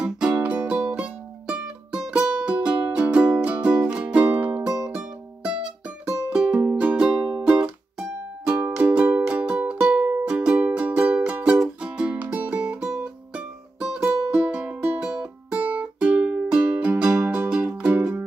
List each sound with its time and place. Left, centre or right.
0.0 s music: centre
4.6 s music: centre
6.1 s music: centre
8.7 s music: centre